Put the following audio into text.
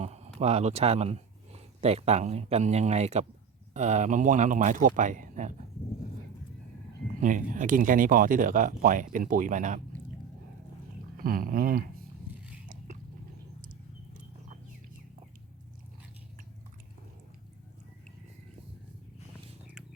ว่ารสชาติมัน แตกต่างกันยังไงกับ มะม่วงน้ำดอกไม้ทั่วไปนะ นี่กินแค่นี้พอที่เหลือก็ปล่อยเป็นปุ๋ยไปนะครับ